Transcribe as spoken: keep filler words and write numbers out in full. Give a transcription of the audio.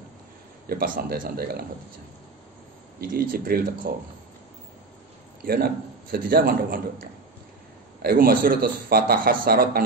Ya pas santai-santai kalian Khadijah. Iki Jibril teko. Ya nak Khadijah mandok-mandok. Iku masyhur terus fatahassarat.